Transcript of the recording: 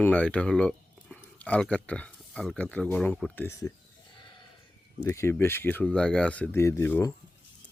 না, এটা হলো আলকাতরা, আলকাতরা গরম করতেছি। দেখি বেশ কিছু জায়গা আছে, দিয়ে দিব।